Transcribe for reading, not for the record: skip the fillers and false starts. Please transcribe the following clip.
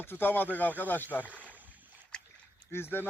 Tutamadık arkadaşlar. Biz de